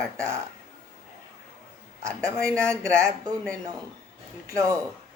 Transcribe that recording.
అడ్డమైన గ్రాబ్ నేను ఇంట్లో.